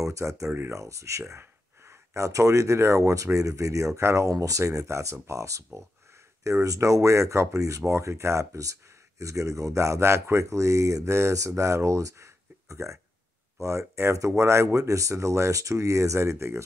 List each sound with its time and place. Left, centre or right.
0.0 s speech: right
1.4 s speech: right